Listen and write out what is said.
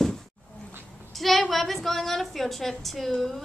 Today, Webb is going on a field trip to